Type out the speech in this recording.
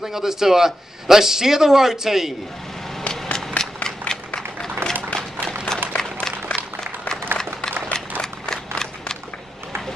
Of this tour, the Share the Road team.